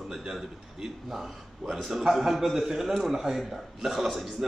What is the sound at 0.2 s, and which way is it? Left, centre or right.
A man's voice, centre.